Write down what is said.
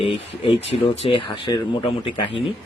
এই ছিল হচ্ছে হাঁসের মোটামুটি কাহিনী।